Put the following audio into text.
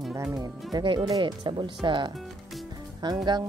Ang dami. Lagay ulit sa bulsa. Hanggang